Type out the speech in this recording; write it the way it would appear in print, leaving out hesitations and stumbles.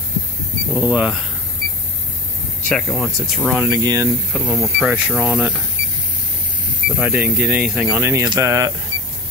We'll check it once it's running again, put a little more pressure on it. But I didn't get anything on any of that.